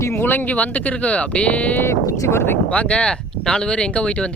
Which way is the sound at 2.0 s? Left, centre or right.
Left.